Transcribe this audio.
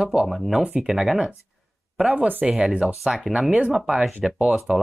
Forma, não fica na ganância. Para você realizar o saque, na mesma página de depósito, ao